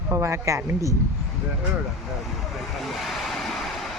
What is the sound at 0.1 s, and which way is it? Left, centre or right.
Speech, right.